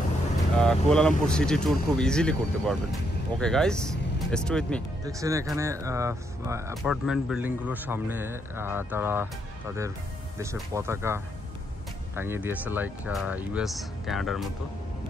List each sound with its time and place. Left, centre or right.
0.6 s speech: centre
5.0 s a man's voice: centre
6.7 s a man's voice: centre
10.4 s a man's voice: centre
12.2 s speech: centre